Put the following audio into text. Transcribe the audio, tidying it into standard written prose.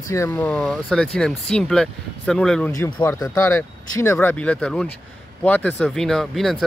Să le ținem simple, să nu le lungim foarte tare. Cine vrea bilete lungi poate să vină, bineînțeles.